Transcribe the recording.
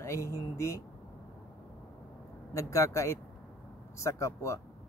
Ay hindi nagkakait sa kapwa.